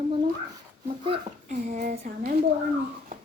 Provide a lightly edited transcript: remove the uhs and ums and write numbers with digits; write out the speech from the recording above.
നമുക്ക് സമയം പോകാന്നേ.